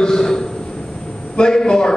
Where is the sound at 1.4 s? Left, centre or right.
Centre.